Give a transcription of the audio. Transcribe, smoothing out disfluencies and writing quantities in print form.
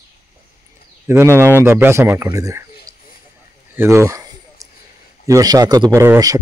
ಇದನ್ನು ನಾವೊಂದು ಅಭ್ಯಾಸ ಮಾಡ್ಕೊಂಡಿದ್ದೀವಿ. ಇದು ಈ ವರ್ಷ ಹಾಕೋದು, ಬರೋ ವರ್ಷ.